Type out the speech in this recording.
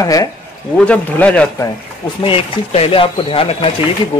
है वो जब धुला जाता है उसमें एक चीज़ पहले आपको ध्यान रखना चाहिए कि।